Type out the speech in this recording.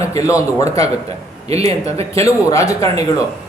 ಎಲ್ಲೋ ಒಂದು ಒಡಕಾಗುತ್ತೆ. ಎಲ್ಲಿ ಅಂತಂದರೆ ಕೆಲವು ರಾಜಕಾರಣಿಗಳು.